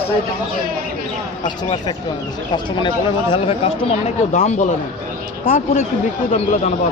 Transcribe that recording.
Customer factor বাংলাদেশে customer নেই বলার মধ্যে হ্যালো ভাই, কাস্টমার নেই, কেউ দাম বলে না। তারপরে একটু বিক্রি দামগুলো জানাবো।